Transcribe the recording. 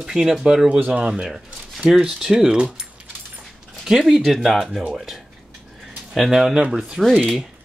Peanut butter was on there. Here's two. Gibby did not know it. And now number three.